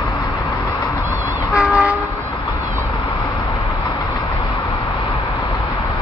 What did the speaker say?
(no speech)